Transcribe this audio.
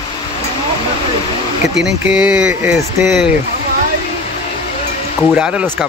Que tienen que curar a los caballos.